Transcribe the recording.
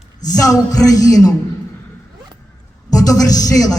За Україну, бо довершила.